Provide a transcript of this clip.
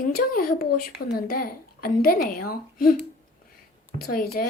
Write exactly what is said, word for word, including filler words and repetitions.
굉장히 해보고 싶었는데 안 되네요. 저 이제.